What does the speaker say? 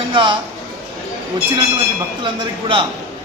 వచ్చినటువంటి భక్తులందరికీ కూడా.